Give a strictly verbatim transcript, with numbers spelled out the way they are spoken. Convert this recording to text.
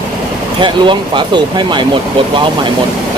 แคะล้วงฝาสูบให้ใหม่หมดบดวาล์วใหม่หมด